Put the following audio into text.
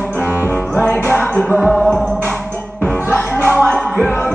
I got the ball. I know what girl.